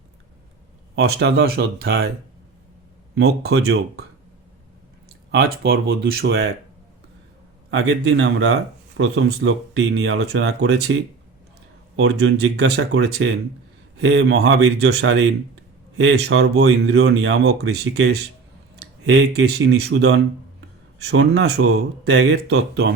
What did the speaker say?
অষ্টাদশ অধ্যায়, মোক্ষযোগ। আজ পর্ব 201। আগের দিন আমরা প্রথম শ্লোকটি নিয়ে আলোচনা করেছি। অর্জুন জিজ্ঞাসা করেছেন, হে মহাবীর্যশালীন, হে সর্ব ইন্দ্রিয় নিয়ামক ঋষিকেশ, হে কেশী নিষূদন, সন্ন্যাস ও ত্যাগের তত্ত্ব।